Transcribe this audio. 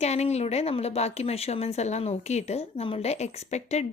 സ്കാനിങ്ങിലൂടെ നമ്മൾ ബാക്കി മെഷർമെൻറ്റ്സ് എല്ലാം നോക്കിയിട്ട് നമ്മളുടെ എക്സ്പെക്റ്റഡ്